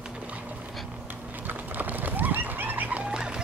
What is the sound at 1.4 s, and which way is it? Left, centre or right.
Bird, right.